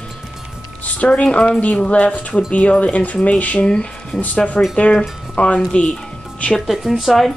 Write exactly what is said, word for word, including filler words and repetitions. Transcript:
Starting on the left would be all the information and stuff right there on the chip that's inside.